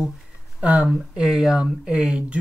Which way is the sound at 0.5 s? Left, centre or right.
Right.